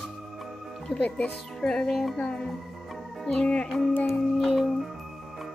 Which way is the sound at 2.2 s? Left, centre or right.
Left.